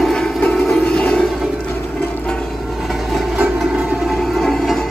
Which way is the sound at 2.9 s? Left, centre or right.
Centre.